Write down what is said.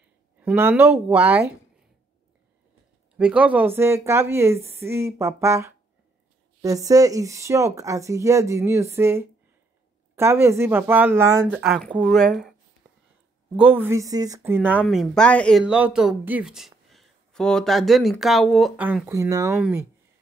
Una know why? Because of say Kabiyesi papa, dem say e shock as e hear di news say Kabiyesi papa land Akure go visit Queen Naomi, buy a lot of gifts for Tadenikawo and Queen Naomi.